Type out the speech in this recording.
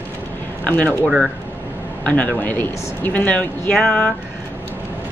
I'm gonna order another one of these, even though, yeah,